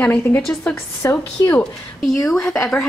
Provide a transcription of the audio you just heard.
And I think it just looks so cute. If you have ever